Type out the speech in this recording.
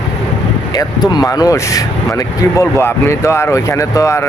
এত মানুষ, মানে কি বলবো, আপনি তো আর ওইখানে তো আর।